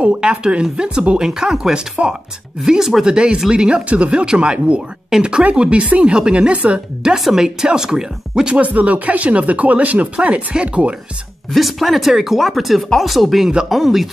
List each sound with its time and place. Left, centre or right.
0.0 s a woman's voice: right
2.0 s speech: right
2.6 s a woman's voice: centre; by 6.8 s right
7.2 s speech: centre
8.5 s speech: right
10.1 s a woman's voice: right
11.5 s speech: centre